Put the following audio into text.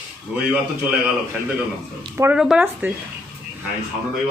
রবিবার তো চলে গেল, খেলতে গেলাম তো। পরের রোববার আসতে? হ্যাঁ, এই সামনের রবিবার।